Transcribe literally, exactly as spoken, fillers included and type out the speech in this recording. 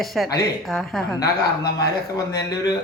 അല്ലേ? പണ്ടാ കാരണന്മാരൊക്കെ വന്നതിന്റെ ഒരു.